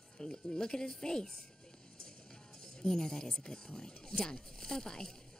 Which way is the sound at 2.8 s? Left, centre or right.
Centre.